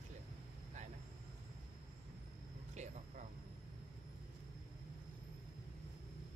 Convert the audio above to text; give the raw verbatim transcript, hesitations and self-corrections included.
ក្លៀកតែណាក្លៀកដល់ក្រោម។